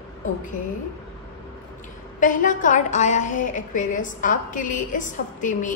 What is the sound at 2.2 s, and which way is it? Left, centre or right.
A woman's voice, left.